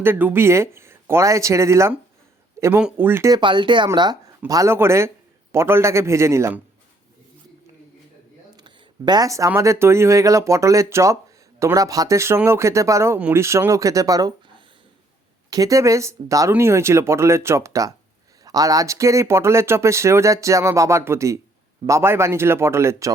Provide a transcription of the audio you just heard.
ডুবিয়ে কড়াইয়ে ছেড়ে দিলাম এবং উল্টে পাল্টে আমরা ভালো করে পটলটাকে ভেজে নিলাম। ব্যাস, আমাদের তৈরি হয়ে গেল পটলের চপ। তোমরা ভাতের সঙ্গেও খেতে পারো, মুড়ির সঙ্গেও খেতে পারো। খেতে বেশ দারুণই হয়েছিল পটলের চপটা। আর আজকের এই পটলের চপের শ্রেয় যাচ্ছে আমার বাবার প্রতি। বাবাই বানিয়েছিল পটলের চপ।